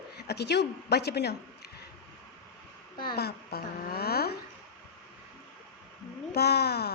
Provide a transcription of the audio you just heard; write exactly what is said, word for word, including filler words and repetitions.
Okey, cuba baca penuh. Papa. Ba.